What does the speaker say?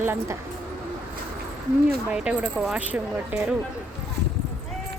అంతా. బయట కూడా ఒక వాష్రూమ్ కట్టారు.